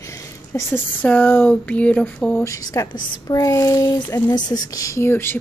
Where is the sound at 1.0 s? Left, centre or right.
Left.